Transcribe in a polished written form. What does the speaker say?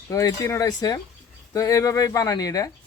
তো এই তিনটাই সেম। তো এইভাবেই বানানি এটা।